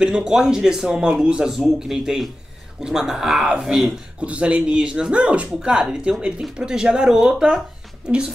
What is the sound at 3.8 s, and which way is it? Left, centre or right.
Speech, right.